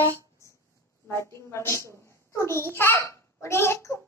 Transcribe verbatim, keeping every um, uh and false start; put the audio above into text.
Lighting বানাইছো?